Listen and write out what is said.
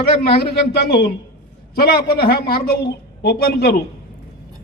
सगळ्या नागरिकांनी सांगून चला आपण हा मार्ग ओपन करू.